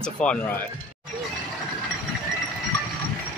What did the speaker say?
It's a fun ride.